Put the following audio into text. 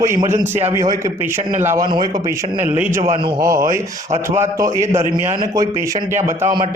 કોઈ ઇમરજન્સી આવી હોય કે પેશન્ટને લાવવાનું હોય, કોઈ પેશન્ટને લઈ જવાનું હોય અથવા તો એ દરમિયાન કોઈ પેશન્ટ ત્યાં બતાવવા માટે.